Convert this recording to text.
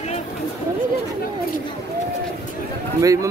मेरी।